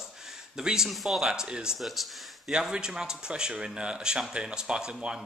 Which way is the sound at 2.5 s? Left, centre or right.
Centre.